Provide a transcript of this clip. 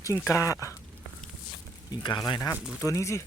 กิ้งก่า กิ้งก่าลอยน้ำดูตัวนี้สิ